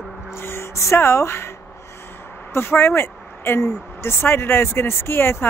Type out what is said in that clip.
So before I went and decided I was going to ski, I thought,